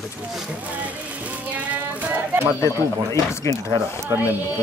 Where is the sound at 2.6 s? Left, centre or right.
Left.